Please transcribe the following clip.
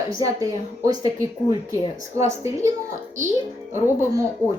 Взяти ось такі кульки з пластиліну і робимо очі.